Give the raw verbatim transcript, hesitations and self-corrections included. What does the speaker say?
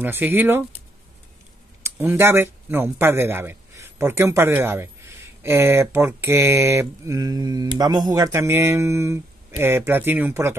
Uno a sigilo, un Daver, no, un par de Daver. ¿Por qué un par de Daver? Eh, porque mmm, vamos a jugar también eh, Platinum Proton.